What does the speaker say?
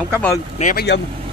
Không cảm ơn. Nè bây giờ.